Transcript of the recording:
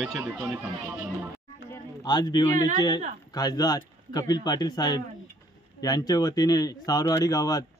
शुभेच्छा देतो आणि थांबतो. धन्यवाद. आज भिवंडीचे खासदार कपिल पाटील साहेब यांच्या वतीने सावरवाडी गावात.